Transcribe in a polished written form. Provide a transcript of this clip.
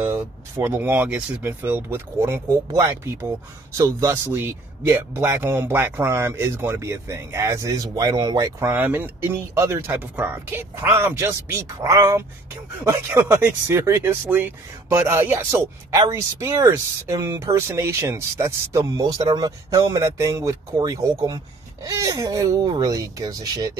For the longest has been filled with quote-unquote black people. So thusly, yeah, black on black crime is going to be a thing, as is white on white crime and any other type of crime. Can't crime just be crime? Like seriously? But yeah, so Aries Spears impersonations. That's the most that I remember. Him and that thing with Corey Holcomb. Who really gives a shit?